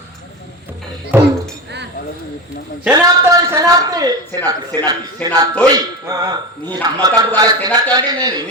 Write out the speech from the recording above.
శనార్థి శనార్థి. శనార్థి శనార్థి శనార్థోయ్. నీ అమ్మ కడుపు కాలే. శనార్థి అంటే నేను.